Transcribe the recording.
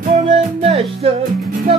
Von den Nächten.